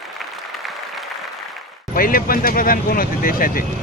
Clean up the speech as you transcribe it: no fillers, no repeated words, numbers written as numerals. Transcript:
पहिले पंतप्रधान कोण होते देशाचे?